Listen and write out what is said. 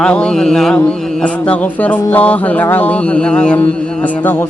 العظيم، أستغفر الله العظيم، أستغفر.